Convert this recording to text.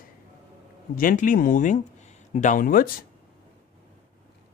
Gently moving downwards.